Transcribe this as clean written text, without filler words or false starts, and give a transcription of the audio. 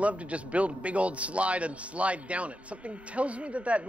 Love to just build a big old slide and slide down it. Something tells me that that